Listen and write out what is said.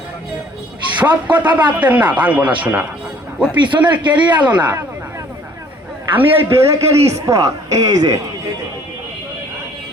সব কথা বাদ দেন না, ভাঙবো না শোনা, ও পিছনের কেরিয়ে আলো না, আমি এই ব্রেকের স্পট, এই যে।